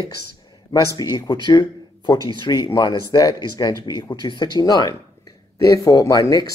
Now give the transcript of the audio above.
X must be equal to 43 minus that is going to be equal to 39. Therefore, my next